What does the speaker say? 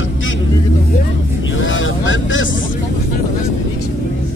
10, João Mendes.